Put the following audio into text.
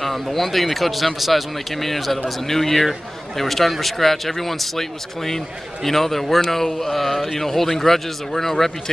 The one thing the coaches emphasized when they came in here is that it was a new year. They were starting from scratch. Everyone's slate was clean. You know, there were no, holding grudges. There were no reputations.